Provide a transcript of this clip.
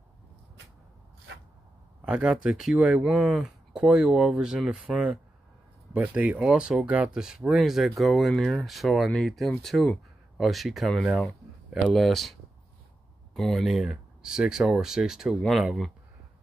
I got the QA1 coilovers in the front, but they also got the springs that go in there, so I need them too. Oh, she coming out. LS going in. 6.0 or 6.2, one of them.